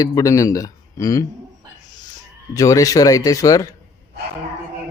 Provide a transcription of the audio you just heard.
ಬಿಡು ನಿಂದು. ಜೋರೇಶ್ವರ್ ಐತೇಶ್ವರ್.